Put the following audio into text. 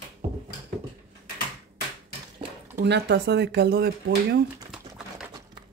Una taza de caldo de pollo.